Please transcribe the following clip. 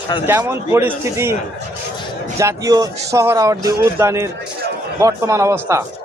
কেমন পরিস্থিতি জাতীয় সোহরাওয়ার্দী উদ্যানের বর্তমান অবস্থা।